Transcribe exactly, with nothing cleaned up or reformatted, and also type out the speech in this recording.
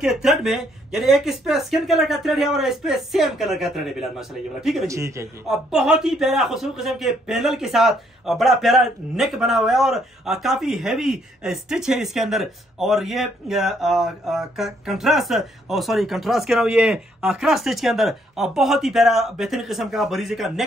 के थ्रेड में, यानी एक इस पे स्किन कलर का थ्रेड है और इस पे सेम कलर का थ्रेड है बिलाल माशाल्लाह ये वाला, ठीक है ना जी? ठीक है जी। और बहुत ही प्यारा खूबसूरत किस्म के पैनल के साथ बड़ा प्यारा नेक बना हुआ है और काफी हैवी स्टिच है इसके अंदर। और ये contrast, sorry contrast कह रहा हूँ, ये क्रॉस स्टिच के अंदर बहुत ही प्यारा बेहतरीन किस्म का बरीजे का नेक।